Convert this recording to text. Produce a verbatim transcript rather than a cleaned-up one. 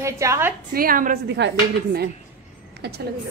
है चाहत। नहीं, आमरा से दिखा देख रही थी मैं, अच्छा लगेगा।